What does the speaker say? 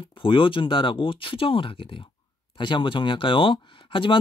보여준다라고 추정을 하게 돼요. 다시 한번 정리할까요? 하지만